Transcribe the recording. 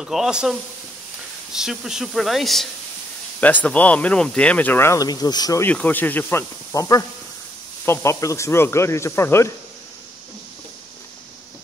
Look awesome. Super, super nice. Best of all, minimum damage around. Let me go show you. Of course, here's your front bumper. Front bumper looks real good. Here's your front hood.